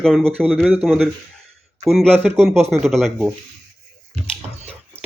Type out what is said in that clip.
Comment বক্সে বলে দেবে যে তোমাদের কোন ক্লাসের কোন প্রশ্ন উত্তরটা লাগবো।